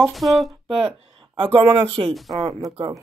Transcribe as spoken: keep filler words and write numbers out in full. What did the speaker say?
Offer, but I got one of sheet. Alright, let's go.